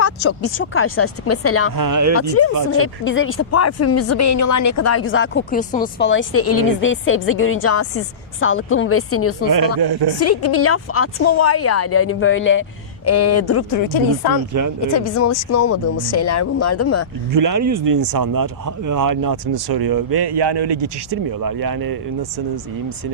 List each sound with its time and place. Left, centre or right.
0.0 s speech: left
1.7 s speech: right
2.7 s speech: left
9.5 s speech: right
10.2 s speech: left
14.5 s speech: right
14.9 s speech: left
17.3 s speech: right
21.4 s speech: right